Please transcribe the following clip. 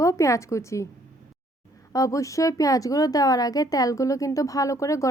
পেঁয়াজ কুচি। অবশ্যই পেঁয়াজগুলো দেওয়ার আগে তেলগুলো কিন্তু ভালো করে।